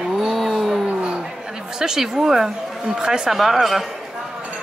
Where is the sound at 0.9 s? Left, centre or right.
Right.